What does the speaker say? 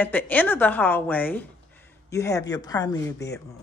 At the end of the hallway, you have your primary bedroom.